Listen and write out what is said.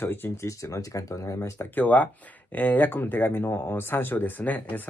一日一章の時間となりました。今日は、ヤコブの手紙の3章ですね。